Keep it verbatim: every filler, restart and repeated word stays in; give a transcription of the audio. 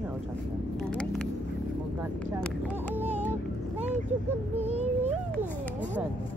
Mi ocakta? Hı hı. Ondan iki ay. Ben çıkıp miyim? Efendim.